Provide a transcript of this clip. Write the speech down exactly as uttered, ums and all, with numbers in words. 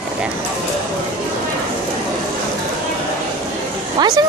There. Why is